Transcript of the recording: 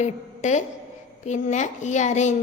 8, പിന്നെ ഈ അര.